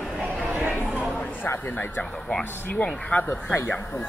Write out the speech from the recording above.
夏天来讲的话，希望它的太阳部。